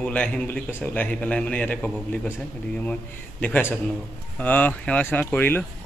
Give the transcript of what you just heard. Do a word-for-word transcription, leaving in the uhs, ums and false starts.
ওলাই আহিম বুলি কৈছে, ওলাই আহি পেলাই মানে ইয়াতে ক'ব বুলি কৈছে। গতিকে মই দেখুৱাইছোঁ আপোনালোকক। অঁ, সেৱা চেৱা কৰিলোঁ।